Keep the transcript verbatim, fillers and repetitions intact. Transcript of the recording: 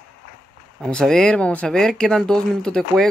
Vamos a ver, vamos a ver. Quedan dos minutos de juego.